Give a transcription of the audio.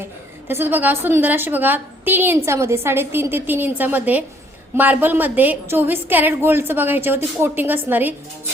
तसंच बघा, सुंदर अशी बघा 3 इंचामध्ये, 3.5 ते 3 इंचामध्ये मार्बलमध्ये 24 कॅरेट गोल्डचं बघा ह्याच्यावरती कोटिंग असणारी.